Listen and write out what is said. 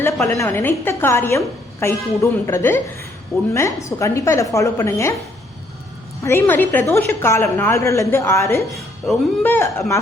பலனை நினைத்த காரியம் கைகூடும்ன்றது உண்மை. ஸோ கண்டிப்பாக இதை ஃபாலோ பண்ணுங்கள். அதே மாதிரி பிரதோஷ காலம் 4:30லேருந்து 6 ரொம்ப.